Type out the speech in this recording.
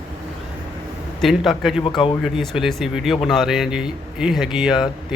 تن ٹاکا جی وکاؤ جیہڑی اس ویلے اسیں ویڈیو بنا رہے ہاں جی، ایہہ ہیگی آ۔